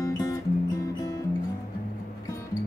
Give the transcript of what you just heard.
(no speech)